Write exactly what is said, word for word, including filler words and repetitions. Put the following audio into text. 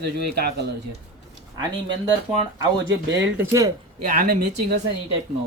તો જો એક આ કલર છે. આની અંદર પણ આવો જે બેલ્ટ છે એ આને મેચિંગ હશે ને એ ટાઈપનો.